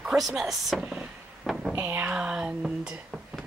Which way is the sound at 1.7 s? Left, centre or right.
Right.